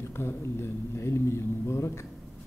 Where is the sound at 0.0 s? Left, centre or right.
Left.